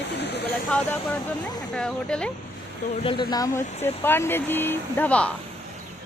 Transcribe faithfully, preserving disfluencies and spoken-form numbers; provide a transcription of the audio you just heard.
দুপুরবেলা খাওয়া দাওয়া করার জন্য একটা হোটেলে। তো হোটেলটার নাম হচ্ছে পান্ডেজি ধাবা।